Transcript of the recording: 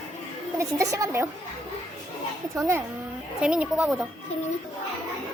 근데 진짜 심한데요. 저는 재민이 뽑아보죠. 재민이.